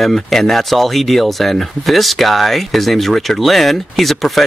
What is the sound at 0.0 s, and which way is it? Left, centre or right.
Speech, centre.